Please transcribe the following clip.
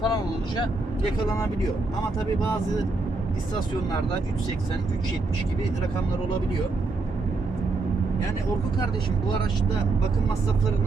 Falan olunca yakalanabiliyor. Ama tabii bazı istasyonlarda 3.80, 3.70 gibi rakamlar olabiliyor. Yani Orkun kardeşim, bu araçta bakım masrafları